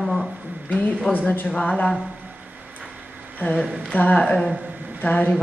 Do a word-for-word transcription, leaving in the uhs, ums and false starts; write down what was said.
Bi označevala ta, ta.